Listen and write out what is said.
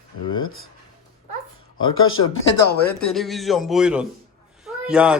Evet. Arkadaşlar, bedavaya televizyon, buyurun. Yani.